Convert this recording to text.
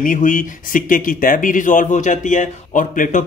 हुई सिक्के की तह भी रिजॉल्व हो जाती है और प्लेटों।